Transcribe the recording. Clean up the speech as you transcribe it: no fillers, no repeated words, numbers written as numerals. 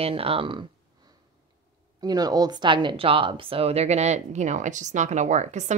In, you know, an old stagnant job. So they're gonna, you know, it's just not gonna work. Because some